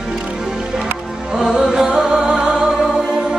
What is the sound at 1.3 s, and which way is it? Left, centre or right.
Music, centre.